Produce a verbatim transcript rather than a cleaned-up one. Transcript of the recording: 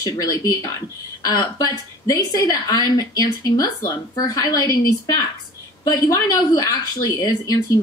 Should really be on. Uh, but they say that I'm anti-Muslim for highlighting these facts. But you wanna know who actually is anti-Muslim?